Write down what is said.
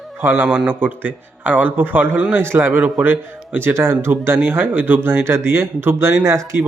ফল আমান্য করতে। আর অল্প ফল হলো না, ওই স্ল্যাবের ওপরে ওই যেটা ধূপদানি হয়, ওই ধূপদানিটা দিয়ে, ধূপদানি না কী।